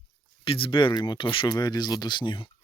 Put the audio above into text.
Підзбируємо то, що вилізло до снігу.